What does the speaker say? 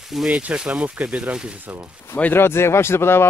I mieć reklamówkę Biedronki ze sobą. Moi drodzy, jak wam się to podobało,